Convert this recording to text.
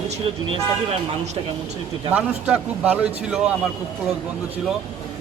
ছিল জুনিয়র সাকিব আর মানুষটা কেমন ছিল একটু জানতে। মানুষটা খুব ভালোই ছিল, আমার খুব ক্লোজ বন্ধু ছিল।